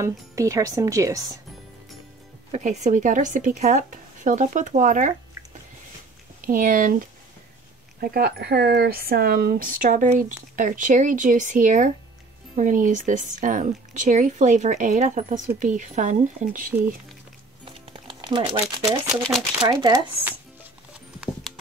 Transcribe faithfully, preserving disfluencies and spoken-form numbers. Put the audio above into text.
Feed her some juice. Okay, so we got our sippy cup filled up with water, and I got her some strawberry or cherry juice here. We're gonna use this um, cherry flavor aid. I thought this would be fun, and she might like this, so we're gonna try this.